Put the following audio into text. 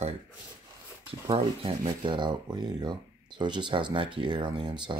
Tight. So you probably can't make that out. Well, here you go. So it just has Nike Air on the inside.